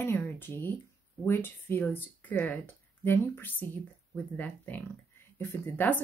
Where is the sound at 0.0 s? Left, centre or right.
Left.